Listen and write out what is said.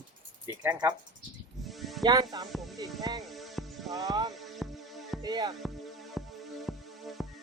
ดีแข้งครับ ย่างสามขุมดีแข้งพร้อม เตรียม